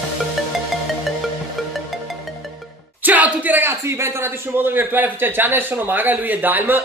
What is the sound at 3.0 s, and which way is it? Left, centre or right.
Speech, centre.